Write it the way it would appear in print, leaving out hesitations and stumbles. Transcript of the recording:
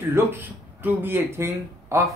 Looks to be a thing of